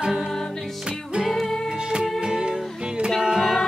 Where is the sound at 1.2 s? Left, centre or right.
Centre.